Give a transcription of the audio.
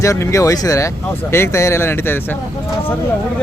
ಅವ್ರು ನಿಮಗೆ ವಹಿಸಿದ್ದಾರೆ. ಹೇಗೆ ತಯಾರಿ ಎಲ್ಲ ನಡೀತಾ ಇದೆ ಸರ್?